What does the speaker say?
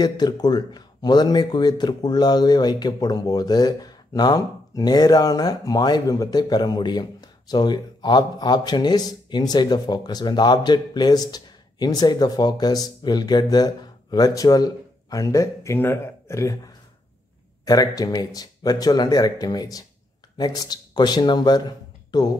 குவியத்திற்குள், முதன்மை குவியத்திற்குள்ளாகவே வைக்கப்படும் போது நாம் நேரான மாயபிம்பத்தை பெற முடியும். So option is inside the focus. When the object placed inside the focus will get the virtual and inner erect image, virtual and erect image. Next question number 2.